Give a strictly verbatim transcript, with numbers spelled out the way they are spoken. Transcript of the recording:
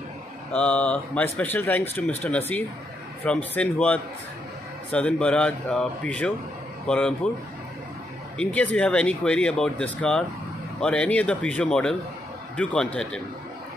Uh, my special thanks to Mister Nasir from Sin Huat Sdn Bhd uh, Peugeot, Kuala Lumpur. In case you have any query about this car or any other Peugeot model, do contact him.